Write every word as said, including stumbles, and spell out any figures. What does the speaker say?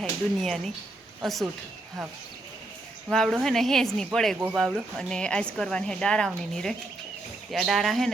દુનિયાની અસૂટ. હા, વાવડો હે ને હેજ નહીં પડે ગો વાવડો. અને આજ કરવાની હે ડારાવની ની રે, ત્યાં ડારા હે ને.